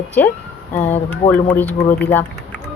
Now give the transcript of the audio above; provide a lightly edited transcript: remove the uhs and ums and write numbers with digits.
হচ্ছে গোলমরিচ গুঁড়ো দিলাম।